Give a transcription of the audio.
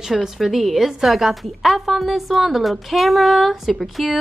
Chose for these. So I got the F on this one, the little camera, super cute.